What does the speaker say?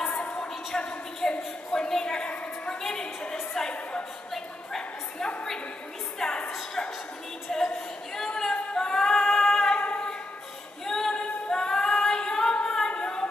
Support each other, we can coordinate our efforts, bring it into the cipher. Like we're practicing our freedom freestyles, the structure. We need to unify, unify your mind, your